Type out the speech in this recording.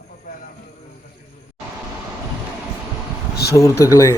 സുഹൃത്തുക്കളെ,